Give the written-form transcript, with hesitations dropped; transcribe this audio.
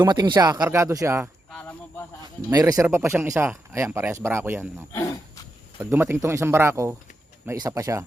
Dumating siya, kargado siya. May reserba pa siyang isa. Ayan, parehas barako yan. No? Pag dumating tong isang barako, may isa pa siya.